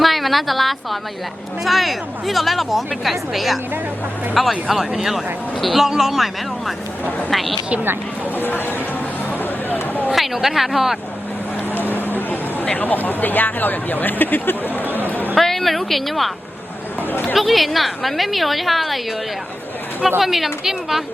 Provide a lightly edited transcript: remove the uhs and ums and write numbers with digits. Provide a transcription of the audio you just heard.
ไม่ มันน่าจะราดซอสมาอยู่แหละ ใช่ ที่ตอนแรกเราบอกว่ามันเป็นไก่สเต๊ะอะอร่อย อร่อย อันนี้อร่อย โอเค ลองใหม่ไหมลองใหม่ ไหนชิมหน่อย ไข่นกกระทาทอด แต่เขาบอกเขาจะย่างให้เราอย่างเดียวไง เฮ้ย มันลูกชิ้นนี่หว่า ลูกชิ้นอ่ะ มันไม่มีรสชาติอะไรเยอะเลยอ่ะ มันควรมีน้ำจิ้มปะ